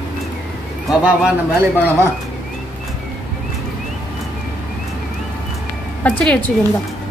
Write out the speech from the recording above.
வா வா வா, நம்ம வேலையை பார்க்கலாம் வா. பச்சடி வச்சுக்கோங்க.